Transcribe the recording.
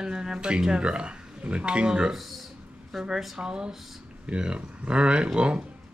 And then a bunch of Kingdra. And a Kingdra. Reverse holos. Yeah. All right. Well,